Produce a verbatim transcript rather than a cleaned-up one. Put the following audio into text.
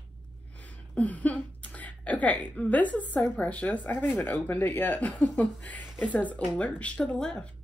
Okay, this is so precious. I haven't even opened it yet. It says lurch to the left,